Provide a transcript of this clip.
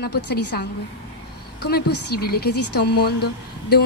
Una pozza di sangue. Com'è possibile che esista un mondo dove